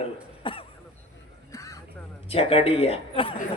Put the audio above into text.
छकाटी घ्या.